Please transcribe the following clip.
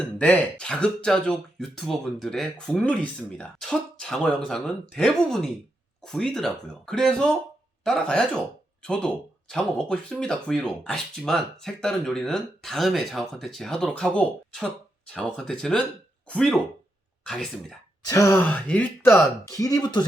근데 자급자족 유튜버분들의 국룰이 있습니다. 첫 장어 영상은 대부분이 구이더라고요. 그래서 따라가야죠. 저도 장어 먹고 싶습니다. 구이로. 아쉽지만 색다른 요리는 다음에 장어 컨텐츠 하도록 하고 첫 장어 컨텐츠는 구이로 가겠습니다. 자, 일단 길이부터.